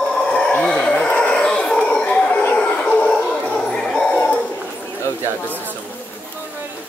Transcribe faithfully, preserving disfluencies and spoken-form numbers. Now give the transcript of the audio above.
It's moving, right? Oh, Dad, this is so much.